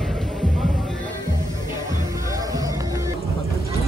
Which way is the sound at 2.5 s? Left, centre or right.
Centre.